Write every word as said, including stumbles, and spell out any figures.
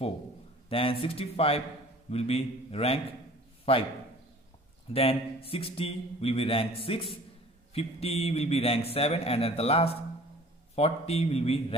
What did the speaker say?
four. Then sixty-five will be rank five. Then sixty will be rank six, fifty will be rank seven, and at the last forty will be rank.